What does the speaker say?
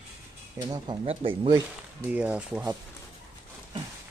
Đến khoảng 1m70 thì phù hợp.